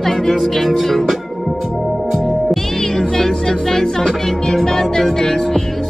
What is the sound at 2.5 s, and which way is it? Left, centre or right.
Music, centre.